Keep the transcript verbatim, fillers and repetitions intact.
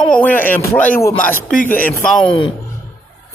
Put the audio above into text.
Come over here and play with my speaker and phone.